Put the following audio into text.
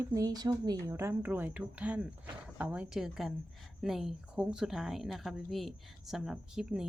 ลิปนี้โชคดีร่ำรวยทุกท่าน เอาไว้เจอกันในโค้งสุดท้ายนะคะพี่ๆสำหรับคลิปนี้